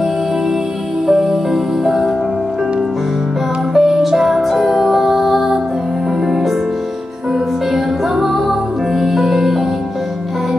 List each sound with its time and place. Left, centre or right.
1.0 s music: centre
3.7 s music: centre